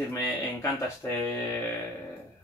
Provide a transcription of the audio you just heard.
Me encanta este.